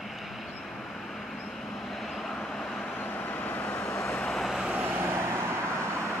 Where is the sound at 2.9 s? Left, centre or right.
Left.